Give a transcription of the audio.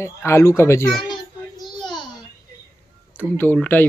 आलू का भजिया। तुम तो उल्टा ही।